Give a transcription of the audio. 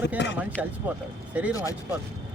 ఎవరికైనా మనిషి అలసిపోతాడు, శరీరం అలసిపోతుంది.